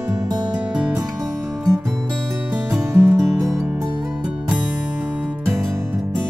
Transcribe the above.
(no speech)